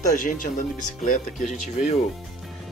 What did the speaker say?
Muita gente andando de bicicleta aqui. A gente veio.